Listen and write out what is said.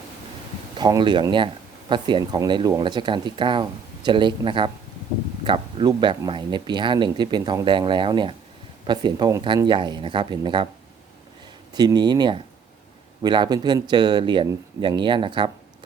ทองเหลืองเนี่ยพระเศียรของในหลวงรัชกาลที่ 9 จะเล็กนะครับ กับรูปแบบใหม่ในปี 51 ที่เป็นทองแดงแล้วเนี่ยพระเศียรพระองค์ท่านใหญ่นะครับเห็นไหมครับ ทีนี้เนี่ย เวลาเพื่อนๆเจอเหรียญอย่างเงี้ยนะครับ